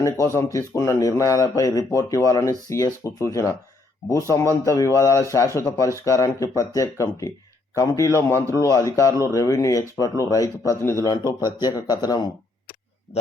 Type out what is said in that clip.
కోసం తీసుకున్న నిర్ణయాలపై రిపోర్ట్ ఇవ్వాలని సీఎస్కు సూచన. భూ సంబంధిత వివాదాల శాశ్వత పరిష్కారానికి ప్రత్యేక కమిటీ. కమిటీలో మంత్రులు, అధికారులు, రెవెన్యూ ఎక్స్పర్ట్లు, రైతు ప్రతినిధులు అంటూ ప్రత్యేక కథనం.